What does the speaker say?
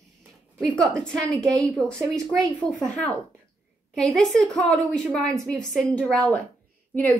We've got the Ten of Gabriel, so he's grateful for help. Okay, this card always reminds me of Cinderella. You know,